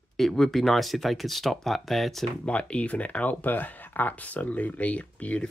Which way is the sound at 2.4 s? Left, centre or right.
Left.